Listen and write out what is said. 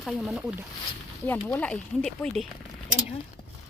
Kayo manood. Ayan, wala eh. Hindi pwede. Ayan ha.